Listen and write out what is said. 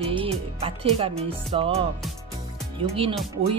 마트에 가면 있어. 유기농 오이.